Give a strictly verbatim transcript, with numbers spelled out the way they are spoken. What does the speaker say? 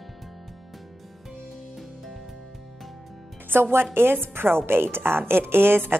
So what is probate? Um, it is a